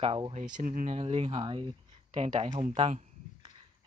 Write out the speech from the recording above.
Cầu thì xin liên hệ trang trại Hùng Tân.